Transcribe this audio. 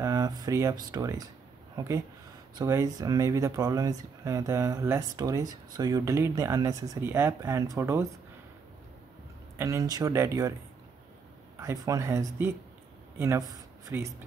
free up storage. Okay, so guys, maybe the problem is the less storage, so you delete the unnecessary app and photos and ensure that your iPhone has the enough free space.